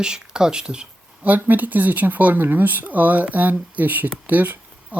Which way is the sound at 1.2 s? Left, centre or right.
Right.